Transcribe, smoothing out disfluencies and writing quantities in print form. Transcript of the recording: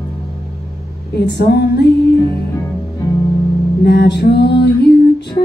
It's only natural you.